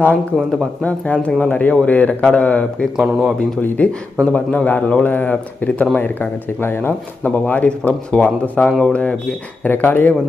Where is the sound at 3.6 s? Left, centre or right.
Left.